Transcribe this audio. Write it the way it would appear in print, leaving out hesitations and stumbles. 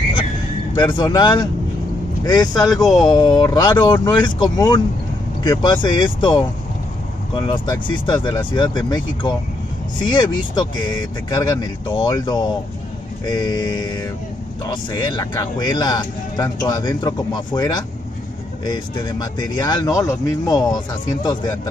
Personal, es algo raro, no es común que pase esto con los taxistas de la Ciudad de México. Sí he visto que te cargan el toldo, no sé, la cajuela, tanto adentro como afuera, de material, ¿no? Los mismos asientos de atrás.